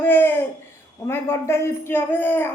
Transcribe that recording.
ও মাই গডটা কি হবে?